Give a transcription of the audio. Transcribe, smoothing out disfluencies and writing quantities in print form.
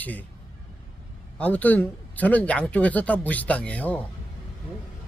아무튼 저는 양쪽에서 다 무시당해요.